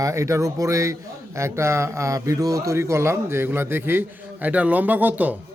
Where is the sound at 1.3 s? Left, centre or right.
Right.